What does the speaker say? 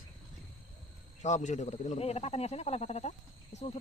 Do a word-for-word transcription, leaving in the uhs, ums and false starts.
সব মুছে দেবো। এটা পাতা নিয়ে আসে না, কলার পাতা টাতা। চুল।